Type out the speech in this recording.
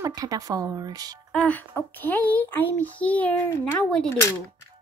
Matata Falls. Okay, I'm here. Now what to do?